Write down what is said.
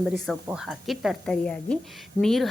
ಸೊಪ್ಪು ಹಾಕಿ ತರ್ತರಿಯಾಗಿ ನೀರು.